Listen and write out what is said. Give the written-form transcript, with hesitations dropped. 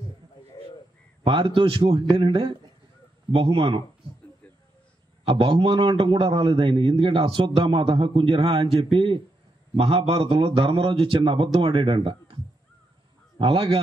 పారితోషికం అంటేనంటే బహుమానం. ఆ బహుమానం అంటాం కూడా రాలేదు ఆయన. ఎందుకంటే అశ్వత్థామాత కుంజరహ అని చెప్పి మహాభారతంలో ధర్మరాజు చిన్న అబద్ధం ఆడాడంట. అలాగా.